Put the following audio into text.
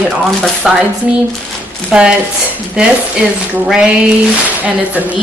It on besides me, but this is gray and it's a